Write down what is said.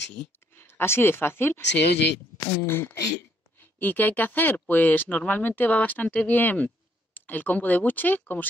Sí. Así de fácil. Se oye. ¿Y qué hay que hacer? Pues normalmente va bastante bien el combo de buche, como